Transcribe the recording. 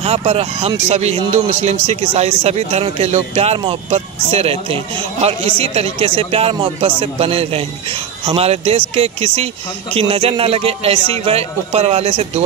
यहाँ पर हम सभी हिंदू, मुस्लिम, सिख, ईसाई सभी धर्म के लोग प्यार मोहब्बत से रहते हैं और इसी तरीके से प्यार मोहब्बत से बने रहेंगे। हमारे देश के किसी की नज़र ना लगे, ऐसी वह ऊपर वाले से दुआ।